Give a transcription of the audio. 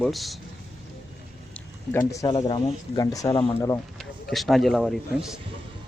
Bulls, Ghantasala గ్రామం, ఘంటసాల మండలం, కృష్ణా జిల్లా వారి ఫ్రెండ్స్.